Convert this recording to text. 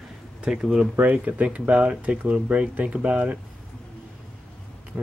Take a little break, I think about it, take a little break, think about it.